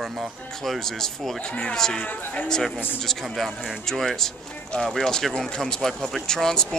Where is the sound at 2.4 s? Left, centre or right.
Centre.